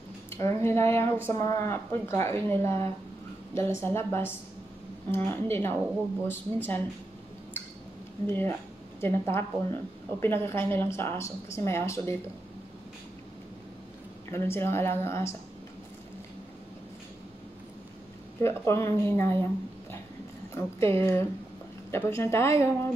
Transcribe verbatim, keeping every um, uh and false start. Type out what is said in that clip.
Ang hinayang ko sa mga pagkain nila dala sa labas, na hindi nauubos. Minsan, hindi na tinatapon o pinakakain nilang sa aso kasi may aso dito. Meron silang alagang aso. Kaya ako ang hinayang. Okay. Tapos na tayo.